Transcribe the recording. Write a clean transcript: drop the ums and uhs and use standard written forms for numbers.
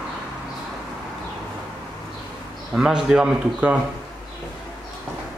ממש דירה מתוקה.